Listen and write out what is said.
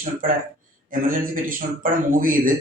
ഉൾപ്പെടെ, emergency petition ഉൾപ്പെടെ move ചെയ്ത്.